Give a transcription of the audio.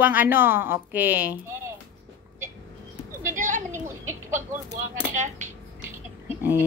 Ano, okay. Ganda man nimo bagol buwangan ka.